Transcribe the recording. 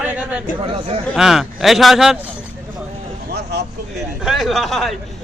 হ্যাঁ, এই সর সর।